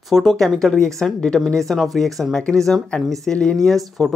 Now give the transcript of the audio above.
Photochemical reaction, determination of reaction mechanism and miscellaneous photo.